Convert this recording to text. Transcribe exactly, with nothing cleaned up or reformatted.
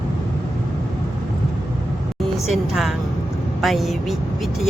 นี่เส้นทางไปวิวิทย